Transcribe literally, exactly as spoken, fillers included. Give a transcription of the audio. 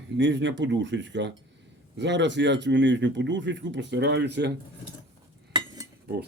Нижня подушечка. Зараз я цю нижню подушечку постараюся.